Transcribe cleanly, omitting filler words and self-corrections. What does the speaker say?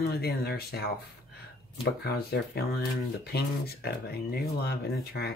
Within themselves because they're feeling the pings of a new love and attraction.